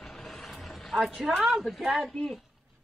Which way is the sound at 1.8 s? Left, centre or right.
Centre.